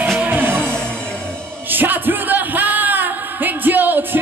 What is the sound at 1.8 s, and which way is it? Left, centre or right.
Music, right.